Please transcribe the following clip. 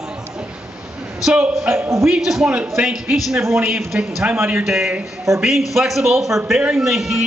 So we just want to thank each and every one of you for taking time out of your day, for being flexible, for bearing the heat.